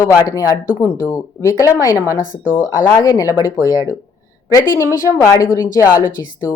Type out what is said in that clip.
వాటిని అడ్డుకుంటూ వికలమైన మనస్సుతో అలాగే నిలబడిపోయాడు. ప్రతి నిమిషం వాడి గురించి ఆలోచిస్తూ.